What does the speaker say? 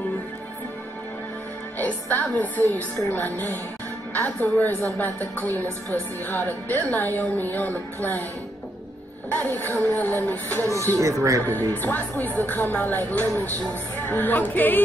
Ain't stop until you scream my name. Afterwards, I'm about to clean this pussy harder than Naomi on the plane. Daddy, come here, let me finish. She is rapping, bitch. Why squeeze to come out like lemon juice? Okay.